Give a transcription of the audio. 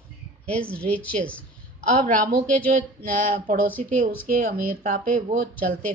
His riches. अब रामू के जो पड़ोसी थे उसके अमीरता पे वो जलते।